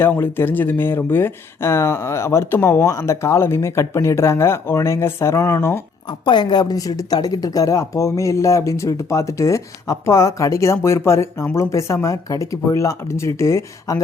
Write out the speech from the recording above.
அவங்களுக்கு தெரிஞ்சதுமே ரொம்ப வருத்தமாகவும் அந்த காலவையுமே கட் பண்ணிடுறாங்க. உடனே எங்க சரவணனும் அப்பா எங்க அப்படின்னு சொல்லிட்டு தடக்கிட்டு இருக்காரு. அப்பாவுமே இல்லை அப்படின்னு சொல்லிட்டு பார்த்துட்டு அப்பா கடைக்கு தான் போயிருப்பாரு, நம்மளும் பேசாம கடைக்கு போயிடலாம் அப்படின்னு சொல்லிட்டு அங்கே.